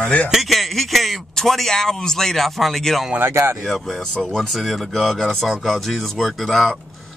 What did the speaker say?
He came 20 albums later. I finally get on one. I got it. Yeah, man. So One City and the God got a song called Jesus Worked It Out.